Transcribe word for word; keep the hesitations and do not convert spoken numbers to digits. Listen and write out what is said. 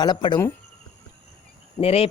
வளப்படும். நிறைய.